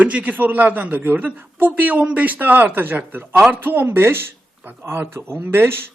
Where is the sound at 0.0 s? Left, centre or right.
Centre.